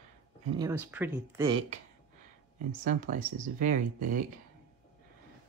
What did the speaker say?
And it was pretty thick, in some places very thick.